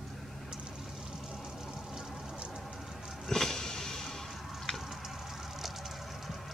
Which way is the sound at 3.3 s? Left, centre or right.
Centre.